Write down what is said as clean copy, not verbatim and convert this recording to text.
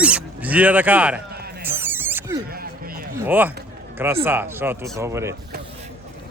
Є така. О, краса, що тут говорити.